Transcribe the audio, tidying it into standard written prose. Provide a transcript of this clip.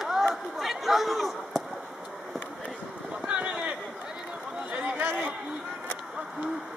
Erik!